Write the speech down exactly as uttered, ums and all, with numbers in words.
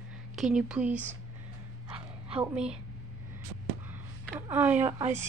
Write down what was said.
Can you please help me? I, I see.